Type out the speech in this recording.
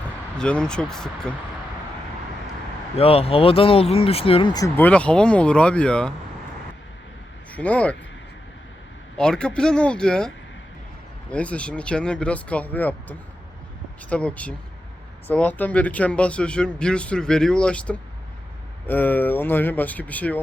Canım çok sıkkın. Ya havadan olduğunu düşünüyorum çünkü böyle hava mı olur abi ya? Şuna bak. Arka plan oldu ya. Neyse, şimdi kendime biraz kahve yaptım. Kitap okuyayım. Sabahtan beri Canvas çalışıyorum. Bir sürü veriye ulaştım. Onun haricinde başka bir şey.